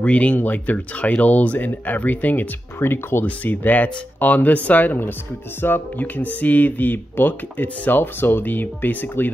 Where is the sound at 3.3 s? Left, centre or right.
Left.